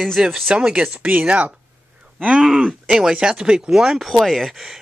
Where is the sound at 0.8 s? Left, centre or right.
Right.